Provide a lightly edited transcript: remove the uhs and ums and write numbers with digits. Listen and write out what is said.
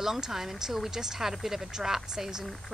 A long time until we just had a bit of a drought season.